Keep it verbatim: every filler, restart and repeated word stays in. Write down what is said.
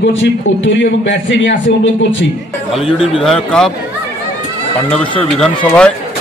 করছি উত্তরীয় এবং ব্যাটসি নিয়ে আসতে অনুরোধ করছি। বালিজুড়ি বিধায়ক কাপ পাণ্ডবেশ্বর বিধানসভায়।